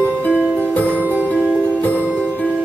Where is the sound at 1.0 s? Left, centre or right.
Right.